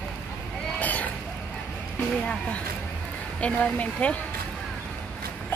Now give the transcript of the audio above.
ये यहाँ का एनवायरनमेंट है।